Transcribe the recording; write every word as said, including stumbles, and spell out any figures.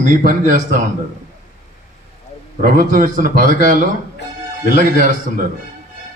మీ పని చేస్తూ ఉంటారు. ప్రభుత్వం ఇస్తున్న పథకాలు ఇళ్ళకి చేరుస్తున్నారు.